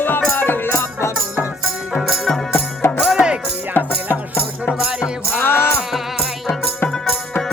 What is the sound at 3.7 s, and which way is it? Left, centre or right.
Music, left.